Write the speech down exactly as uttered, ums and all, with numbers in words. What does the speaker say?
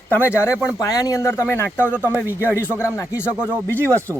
તમે જ્યારે પણ પાયાની અંદર તમે નાખતા હોય તો તમે વીઘે અઢીસો ગ્રામ નાખી શકો છો. બીજી વસ્તુ.